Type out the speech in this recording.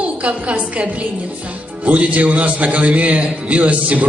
Кавказская пленница. Будете у нас на Колыме, милости.